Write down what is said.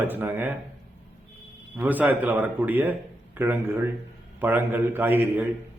ஆச்சுனாங்க, விவசாயத்தில் வரக்கூடிய கிழங்குகள், பழங்கள், காய்கறிகள்.